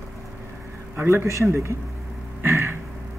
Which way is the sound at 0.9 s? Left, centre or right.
Right.